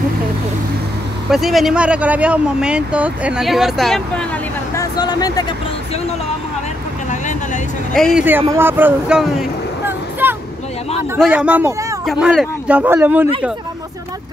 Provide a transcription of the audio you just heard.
Pues sí, venimos a recordar viejos momentos en la libertad. Viejos tiempos en la libertad, solamente que producción no lo vamos a ver porque la Glenda le ha dicho que no. Ey, si llamamos a producción. Producción. Lo llamamos. Lo llamamos. Llámale, llámale, Mónica. Ay, se va a emocionar.